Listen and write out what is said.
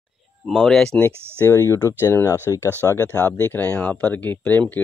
Maurya snake saver YouTube channel में आप सभी का स्वागत है। आप देख रहे हैं यहाँ पर कि प्रेम।